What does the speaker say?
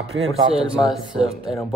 A primo Forse impatto mi sembra più forte. Elmas era un po'